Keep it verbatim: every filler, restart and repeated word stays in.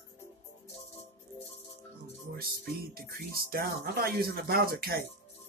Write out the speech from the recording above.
Oh, more speed decreased down. I'm not using the Bowser kite.